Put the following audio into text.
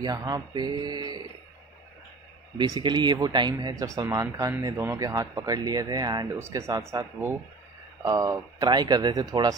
यहाँ पे बेसिकली ये वो टाइम है जब सलमान खान ने दोनों के हाथ पकड़ लिए थे एंड उसके साथ साथ वो ट्राई कर रहे थे थोड़ा।